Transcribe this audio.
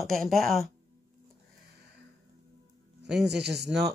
Getting better. Things are just not.